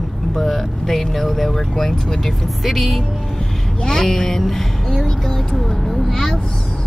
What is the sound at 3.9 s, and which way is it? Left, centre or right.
Speech, centre.